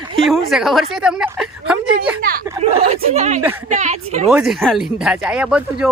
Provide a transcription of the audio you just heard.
એવું છે, ખબર છે તમને? સમજી ગયા? રોજના લીંડા છે. અહીંયા બધું જો.